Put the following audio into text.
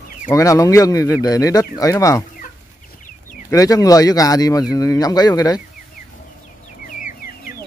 Còn cái nào nó nghiêng thì để lấy đất ấy nó vào. Cái đấy cho người chứ gà gì mà nhõm gãy vào cái đấy.